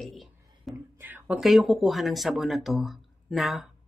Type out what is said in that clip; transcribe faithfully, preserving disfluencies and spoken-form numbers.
Huwag kayong kukuha ng sabon na to na